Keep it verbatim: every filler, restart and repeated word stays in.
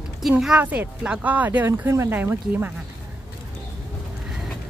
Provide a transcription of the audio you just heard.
กินข้าวเสร็จแล้วก็เดินขึ้นบันไดเมื่อกี้มา